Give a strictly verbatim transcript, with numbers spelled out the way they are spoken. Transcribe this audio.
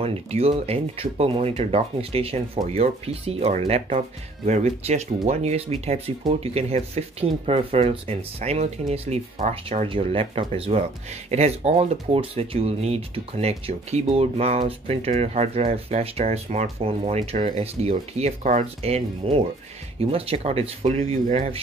Dual and triple monitor docking station for your P C or laptop, where with just one U S B Type C port you can have fifteen peripherals and simultaneously fast charge your laptop as well. It has all the ports that you will need to connect your keyboard, mouse, printer, hard drive, flash drive, smartphone, monitor, S D or T F cards, and more. You must check out its full review where I have